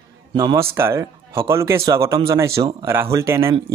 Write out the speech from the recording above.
নমস্কাৰ, সকলোকে স্বাগতম জনাইছোঁ ৰাহুল 10M।